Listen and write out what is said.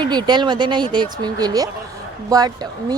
डिटेलमध्ये नाही इथे एक्सप्लेन केली आहे, बट मी.